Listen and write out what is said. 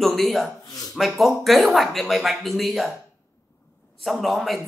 Đường đi rồi, mày có kế hoạch để mày vạch đường đi rồi, xong đó mày.